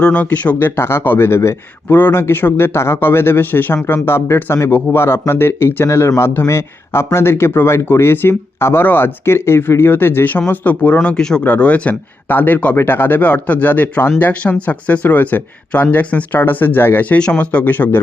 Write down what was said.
পুরনো কৃষকদের টাকা কবে দেবে? পুরনো কৃষকদের টাকা কবে দেবে সেই সংক্রান্ত আপডেটস আমি বহুবার আপনাদের এই চ্যানেলের মাধ্যমে আপনাদেরকে প্রোভাইড করিয়েছি। আবারও আজকের এই ভিডিওতে যে সমস্ত পুরনো কৃষকরা রয়েছেন তাদের কবে টাকা দেবে, অর্থাৎ যাদের ট্রানজ্যাকশন সাকসেস রয়েছে ট্রানজ্যাকশন স্ট্যাটাসের জায়গায়, সেই সমস্ত কৃষকদের।